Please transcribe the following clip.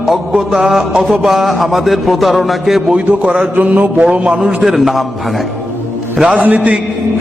অজ্ঞতা অথবা আমাদের প্রতারণাকে বৈধ করার জন্য বড় মানুষদের নাম ভাঙায়। রাজনীতিক।